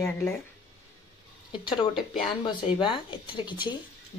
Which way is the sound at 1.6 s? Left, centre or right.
Left.